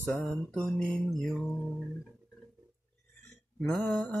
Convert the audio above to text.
Santo Niño nga.